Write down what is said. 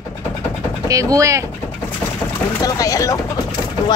Kayak gue. Buntel kayak lo. Dua.